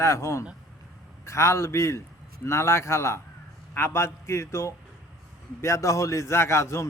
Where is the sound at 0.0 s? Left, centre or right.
Left.